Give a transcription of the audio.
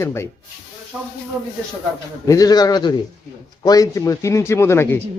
ভাই? সম্পূর্ণ নিজস্ব কারখানা। নিজস্ব কারখানা তৈরি। কয় ইঞ্চি মধ্যে? 3 ইঞ্চির মধ্যে নাকি?